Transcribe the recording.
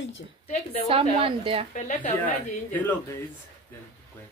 Take the water. Someone there. Peleka maji nje. Hello guys.